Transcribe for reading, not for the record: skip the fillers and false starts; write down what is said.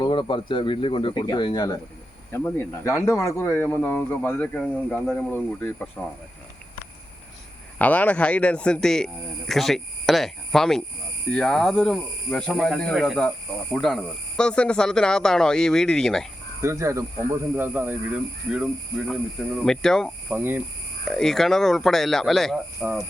കൂടെ പറിച്ച് വീട്ടിലേക്ക് കൊണ്ട് കൊടുത്തു കഴിഞ്ഞാൽ ചമ്മന്തി ഉണ്ടാക്കും. 2 മണിക്കൂർ കഴിയുമ്പോൾ നമുക്ക് മധുരക്കിഴങ്ങും കാന്താരിമുളകും കൂട്ടി ഭക്ഷണമാണ്. അതാണ് ഹൈ ഡെൻസിറ്റി കൃഷി അല്ലേ, ഫാമിങ്. യാതൊരു വിഷമാലിന്യങ്ങളില്ലാത്ത ഫുഡാണിത്. 9 സെന്റ് സ്ഥലത്തിനകത്താണോ ഈ വീടിരിക്കുന്നത്? തീർച്ചയായിട്ടും 9 സെന്റ് സ്ഥലത്താണ് ഈ വീടും വീടിന് മുറ്റങ്ങളും മുറ്റവും ഭംഗിയും ഈ കിണർ ഉൾപ്പെടെ എല്ലാം അല്ലേ?